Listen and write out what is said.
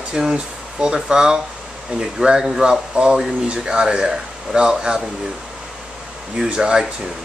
iTunes folder file, and you drag and drop all your music out of there without having to use iTunes.